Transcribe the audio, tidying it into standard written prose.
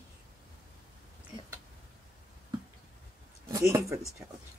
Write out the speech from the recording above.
I hate you for this challenge.